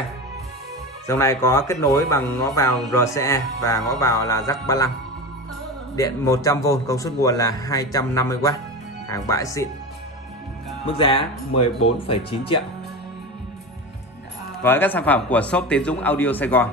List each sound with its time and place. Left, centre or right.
1.0 s a man's voice: centre
5.9 s a man's voice: centre
11.0 s a man's voice: centre
11.5 s speech: left
12.1 s a man's voice: centre
14.6 s a man's voice: centre